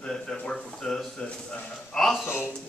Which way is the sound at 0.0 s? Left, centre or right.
Centre.